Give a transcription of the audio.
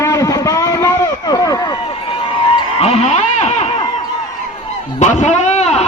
ఉన్నారు. ఆహా బసవా.